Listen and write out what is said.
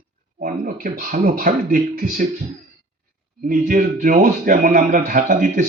অন্যকে ভালোভাবে দেখতে শেখি। নিজের দোষ যেমন আমরা ঢাকা দিতে।